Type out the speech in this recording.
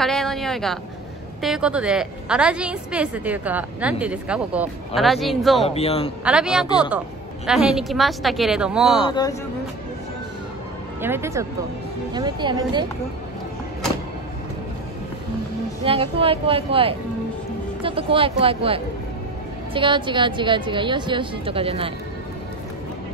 カレーの匂いが。ということで、アラジンスペースというか、なんていうんですか、ここ。アラジンゾーン。アラビアンコートらへんに来ましたけれども。大丈夫。やめて、ちょっと。やめてやめて。なんか怖い怖い怖い。ちょっと怖い怖い怖い。違う違う違う違う。よしよしとかじゃない。